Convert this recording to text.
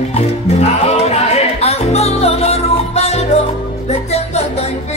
Ahora es. A todos los rumberos le extiendo esta.